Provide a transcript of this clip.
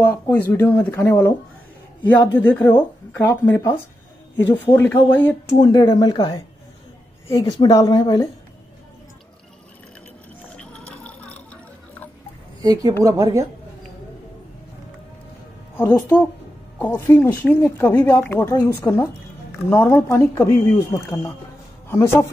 आपको इस वीडियो में मैं दिखाने वाला हूँ। ये आप जो देख रहे हो क्राफ्ट मेरे पास, ये जो 4 लिखा हुआ है ये 200 ml का है। एक इसमें डाल रहे हैं पहले, एक ये पूरा भर गया। और दोस्तों कॉफ़ी मशीन में कभी भी आप वाटर यूज़ करना, नॉर्मल पानी कभी भी यूज़ मत करना, हमेशा।